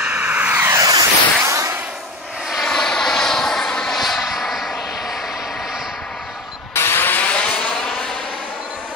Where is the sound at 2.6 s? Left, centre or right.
Centre.